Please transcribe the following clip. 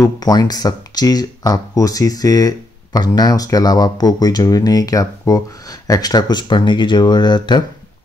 Point सब चीज़ आपको उसी से पढ़ना है। उसके अलावा आपको कोई ज़रूरी नहीं है कि आपको एक्स्ट्रा कुछ पढ़ने की ज़रूरत है।